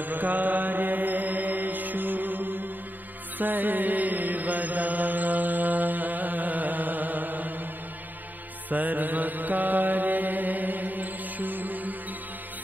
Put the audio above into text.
सर्वकार्येषु सर्वदा। सर्वकार्येषु।